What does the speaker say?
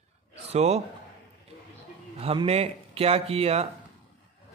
सो हमने क्या किया?